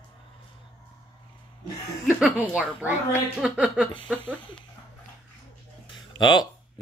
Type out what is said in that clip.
Water break. Oh.